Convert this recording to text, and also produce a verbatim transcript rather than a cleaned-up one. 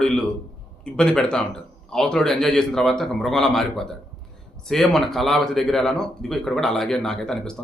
వీళ్ళు ఇబ్బంది పెడతా ఉంటారు. అవతలోడు ఎంజాయ్ చేసిన తర్వాత ఒక మృగంలా మారిపోతాడు. సేమ్ మన కళావతి దగ్గర ఎలానో ఇదిగో ఇక్కడ కూడా అలాగే నాకైతే అనిపిస్తుంది.